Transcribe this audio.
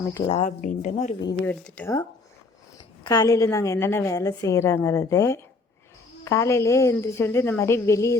காமிக்கலாம் அப்படின்ட்டுன்னு ஒரு வீடியோ எடுத்துட்டோம். காலையில் நாங்கள் என்னென்ன வேலை செய்கிறோங்கிறது. காலையிலே எழுந்திரிச்சு வந்து இந்த மாதிரி வெளியே.